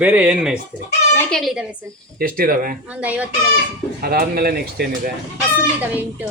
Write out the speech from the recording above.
ಬೇರೆ ಏನು ಮೇಯಿಸ್ತೀರಿ? ಮೇಕೆಗಳಿದಾವೆ ಸರ್. ಎಷ್ಟಿದಾವೆ? ಒಂದು 50 ಇದಾವೆ ಸರ್. ಅದಾದ್ಮೇಲೆ ನೆಕ್ಸ್ಟ್ ಏನಿದೆ? ಹಸುಗಳಿದಾವೆ 8.